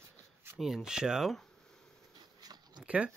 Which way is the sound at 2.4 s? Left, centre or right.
Right.